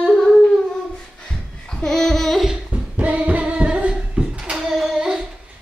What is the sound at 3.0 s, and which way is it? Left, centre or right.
Singing, right.